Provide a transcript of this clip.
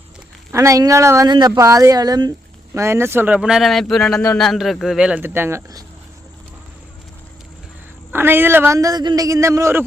ஆனால் இங்கால வந்து இந்த பாதையாலும் என்ன சொல்கிற புனரமைப்பு நடந்து கொண்டான் இருக்குது வேலை திட்டங்கள். ஆனால் இதில் வந்ததுக்கு இன்றைக்கு இந்த மாதிரி ஒரு